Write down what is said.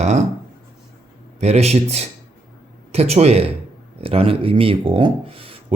베레시트, 태초에 라는 의미이고.